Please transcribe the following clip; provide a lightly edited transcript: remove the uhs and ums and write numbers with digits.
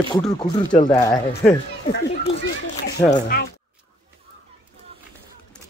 खुटुर खुटुर चल रहा है। हाँ।